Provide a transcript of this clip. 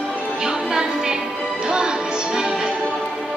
4番線ドアが閉まります。